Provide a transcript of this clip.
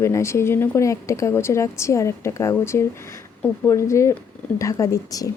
না, সেই জন্য করে একটা কাগজে রাখছি আর একটা কাগজের উপরে ঢাকা দিচ্ছি।